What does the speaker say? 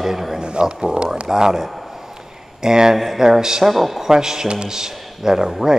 Or in an uproar about it. And there are several questions that are raised.